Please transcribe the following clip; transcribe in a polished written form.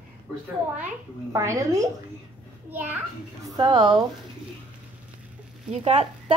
Four. Finally? Yeah. So, you got